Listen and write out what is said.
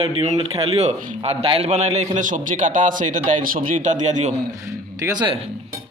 ডিম অমলেট খাই লিও। আর ডাইল বানাইলে এখানে সবজি কাটা আছে, এটা ডাইল সবজিটা দিয়া দিও, ঠিক আছে?